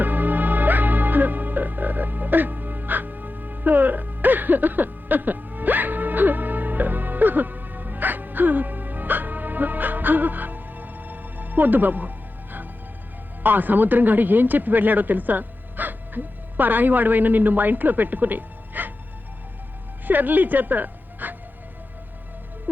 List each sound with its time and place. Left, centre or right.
0.0 s music: right
13.4 s speech: right
20.1 s a woman's voice: right